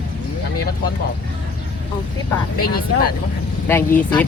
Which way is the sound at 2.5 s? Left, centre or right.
Left.